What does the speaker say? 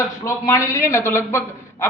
શ્લોક માણી લઈએ ને તો લગભગ.